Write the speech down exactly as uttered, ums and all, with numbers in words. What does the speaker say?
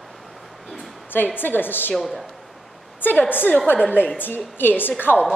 所以这个是修的，这个智慧的累积也是靠我们。